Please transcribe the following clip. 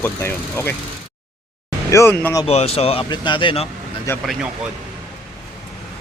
Code na yun. Okay. Yun mga boss, so update natin, no? Nandiyan pa rin yung code.